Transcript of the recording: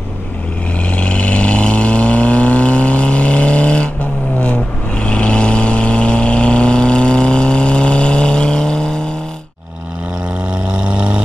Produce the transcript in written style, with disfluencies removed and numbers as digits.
(no speech)